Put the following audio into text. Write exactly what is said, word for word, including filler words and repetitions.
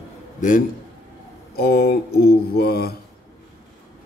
Then all over.